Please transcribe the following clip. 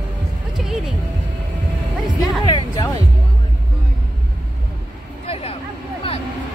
What you eating? What is that? Peanut butter and jelly. Do you want one? Go, go. Come on.